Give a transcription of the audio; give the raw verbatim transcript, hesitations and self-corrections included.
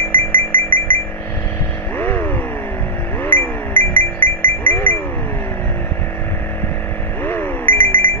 (no speech)